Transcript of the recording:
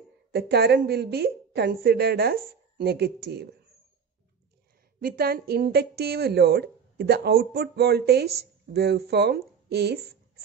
The current will be considered as negative. With an inductive load, the output voltage waveform is